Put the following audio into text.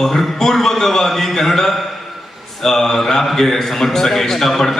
ಹೃತ್ಪೂರ್ವಕವಾಗಿ ಕನ್ನಡ ರ್ಯಾಪ್ಗೆ ಸಮರ್ಪಿಸಕ್ಕೆ ಇಷ್ಟಪಡ್ತಾ.